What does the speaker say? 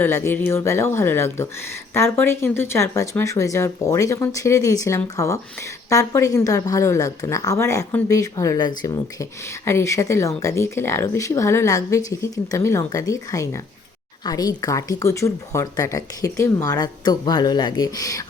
লাগে, রিওর বেলাও ভালো লাগতো। তারপরে কিন্তু 4-5 মাস হয়ে যাওয়ার পরে যখন ছেড়ে দিয়েছিলাম খাওয়া, তারপরে কিন্তু আর ভালো লাগতো না। আবার এখন বেশ ভালো লাগছে মুখে। আর এর সাথে লঙ্কা দিয়ে খেলে আরও বেশি ভালো লাগবে ঠিকই, কিন্তু আমি লঙ্কা দিয়ে খাই না। আর এই গাটি কচুর ভর্তাটা খেতে মারাত্মক ভালো লাগে।